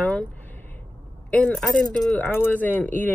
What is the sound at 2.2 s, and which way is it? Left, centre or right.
Speech, left.